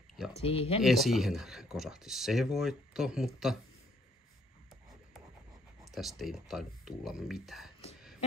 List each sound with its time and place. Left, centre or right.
0.1 s a sound: centre
0.4 s speech: left
0.8 s speech: centre
5.9 s speech: centre